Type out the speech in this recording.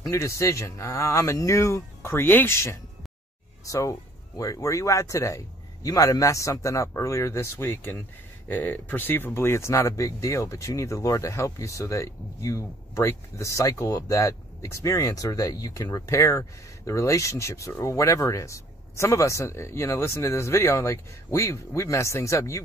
New decision. I'm a new creation. So where are you at today? You might have messed something up earlier this week, and perceivably it's not a big deal, but you need the Lord to help you so that you break the cycle of that experience, or that you can repair the relationships, or whatever it is. Some of us, you know, listen to this video and like, we've messed things up.